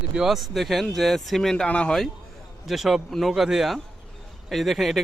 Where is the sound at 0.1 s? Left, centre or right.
Centre.